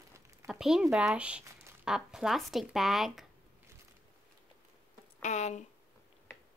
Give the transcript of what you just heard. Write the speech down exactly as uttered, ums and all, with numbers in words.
a paintbrush, a plastic bag, and